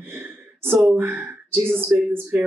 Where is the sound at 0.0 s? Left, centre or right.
Right.